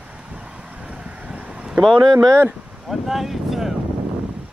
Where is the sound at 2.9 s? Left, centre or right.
Centre.